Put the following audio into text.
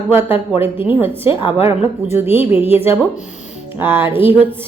আর তার পরের দিনই হচ্ছে আবার আমরা পুজো দিয়েই বেরিয়ে যাব। আর এই হচ্ছে।